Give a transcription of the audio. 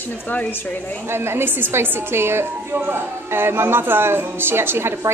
Of those really. And this is basically my mother, she actually had a